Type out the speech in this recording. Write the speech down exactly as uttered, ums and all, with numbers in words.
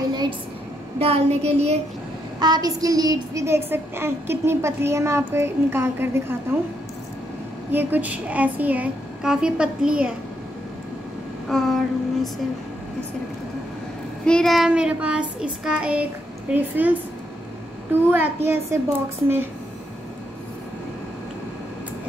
Highlights डालने के लिए। आप इसकी लीड्स भी देख सकते हैं कितनी पतली है। मैं आपको निकाल कर दिखाता हूँ। ये कुछ ऐसी है, काफ़ी पतली है। और मैं इसे ऐसे रख देता हूँ। फिर है मेरे पास इसका एक रिफिल्स टू आती है ऐसे बॉक्स में।